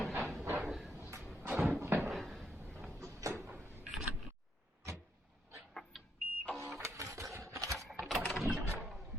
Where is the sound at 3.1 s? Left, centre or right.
Right.